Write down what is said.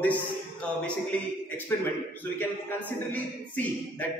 This basically experiment, so we can considerably see that.